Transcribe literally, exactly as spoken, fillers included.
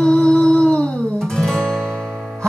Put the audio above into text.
(no speech)